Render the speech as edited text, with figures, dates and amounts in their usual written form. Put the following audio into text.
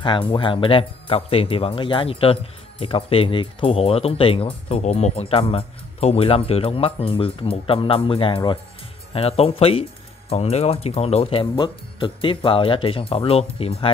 Hàng mua hàng bên em, cọc tiền thì vẫn cái giá như trên. Thì cọc tiền thì thu hộ nó tốn tiền các bác, thu hộ 1% mà thu 15 triệu nó cũng mất 150 ngàn rồi, hay nó tốn phí. Còn nếu các bác chuyển khoản đủ thì em bớt trực tiếp vào giá trị sản phẩm luôn thì hai.